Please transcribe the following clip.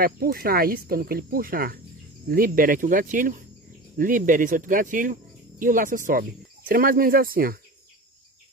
Vai puxar a isca, no que ele puxar, libera aqui o gatilho, libera esse outro gatilho e o laço sobe. Seria mais ou menos assim, ó.